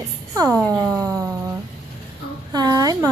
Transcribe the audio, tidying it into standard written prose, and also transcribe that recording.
Aww. Hi,